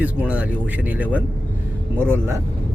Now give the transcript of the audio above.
पूर्ण झाली ओशन 11 मरोलला.